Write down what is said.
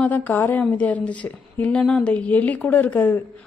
தான் காரே அமைதியாக இருந்துச்சு. இல்லைன்னா அந்த எலி கூட இருக்காது.